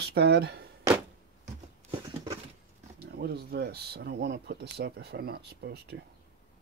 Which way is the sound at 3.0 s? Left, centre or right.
Right.